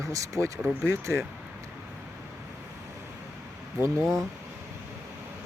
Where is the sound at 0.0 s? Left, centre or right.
Right.